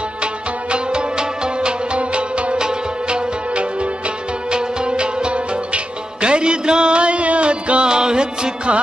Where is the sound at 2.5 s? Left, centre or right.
Right.